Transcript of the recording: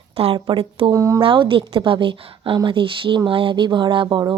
তারপরে তোমরাও দেখতে পাবে আমাদের সেই মায়াবী ভরা বড়।